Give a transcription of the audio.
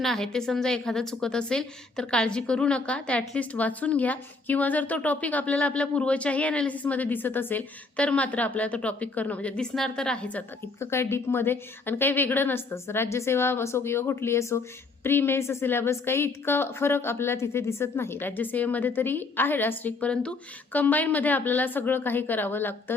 आहे ते समजा एखादं चुकत असेल तर काळजी करू नका, ते ॲटलिस्ट वाचून घ्या. किंवा जर तो टॉपिक आपल्याला आपल्या पूर्वच्याही ॲनालिसिसमध्ये दिसत असेल तर मात्र आपल्याला तो टॉपिक करणं म्हणजे दिसणार तर आहेच. आता इतकं काय डीपमध्ये आणि काही वेगळं नसतंच. राज्यसेवा असो किंवा कुठली असो, pre men's syllabus काही इतका फरक आपल्याला तिथे दिसत नाही. राज्यसेवेमध्ये तरी आहे ड्रास्टिक, परंतु कंबाईनमध्ये आपल्याला सगळं काही करावं लागतं.